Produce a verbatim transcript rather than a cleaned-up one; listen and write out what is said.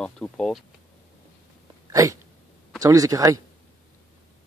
Two poles. Hey, somebody's like, hey.